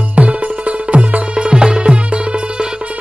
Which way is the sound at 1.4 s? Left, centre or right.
Right.